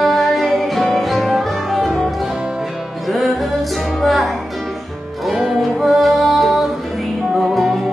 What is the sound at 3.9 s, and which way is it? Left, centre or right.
Music, centre.